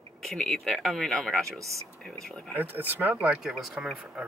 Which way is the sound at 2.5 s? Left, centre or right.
Right.